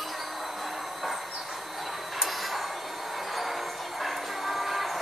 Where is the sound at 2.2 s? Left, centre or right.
Centre.